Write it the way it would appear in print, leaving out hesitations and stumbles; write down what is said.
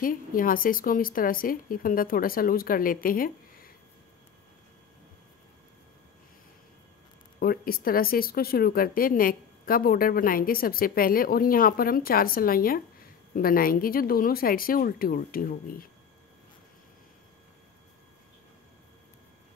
यहाँ से इसको हम इस तरह से ये फंदा थोड़ा सा लूज कर लेते हैं और इस तरह से इसको शुरू करते हैं। नेक का बॉर्डर बनाएंगे सबसे पहले और यहाँ पर हम 4 सिलाइयाँ बनाएंगे जो दोनों साइड से उल्टी उल्टी होगी।